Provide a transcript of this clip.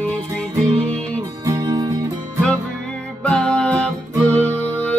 Redeemed, covered by the blood.